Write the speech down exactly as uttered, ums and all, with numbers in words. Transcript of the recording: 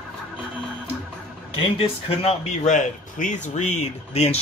Game disc could not be read. Please read the instructions.